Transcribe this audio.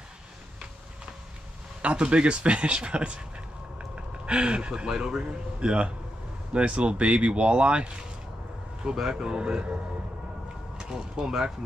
Not the biggest fish, but... I'm gonna put light over here? Yeah. Nice little baby walleye. Go back a little bit. Pull him back from